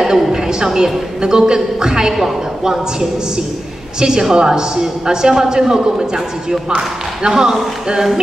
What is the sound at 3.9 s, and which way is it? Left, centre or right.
A woman's voice, centre.